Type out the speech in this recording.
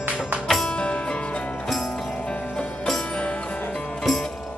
(no speech)